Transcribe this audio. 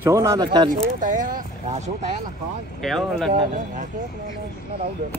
Xuống nó là trên. Xuống té đó. À, xuống té là khó. Kéo lên. Nó đâu được.